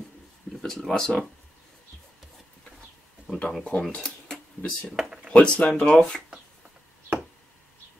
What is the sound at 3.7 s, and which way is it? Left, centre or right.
Speech, left.